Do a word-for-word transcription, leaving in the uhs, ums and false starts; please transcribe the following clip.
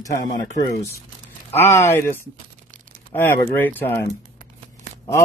Time on a cruise. I just, I have a great time.